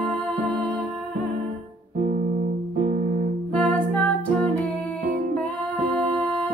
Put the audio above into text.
There's no turning back.